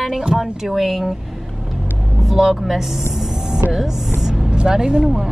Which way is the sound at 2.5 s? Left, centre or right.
Centre.